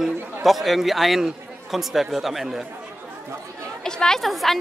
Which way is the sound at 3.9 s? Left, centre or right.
Centre.